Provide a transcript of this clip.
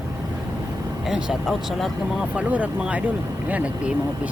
Ayan, shout out sa lahat ng mga follower at mga idol. Ayan, nag-PM mga.